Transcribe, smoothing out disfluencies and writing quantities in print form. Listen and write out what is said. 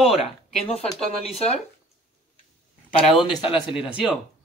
Ahora, ¿qué nos faltó analizar? ¿Para dónde está la aceleración?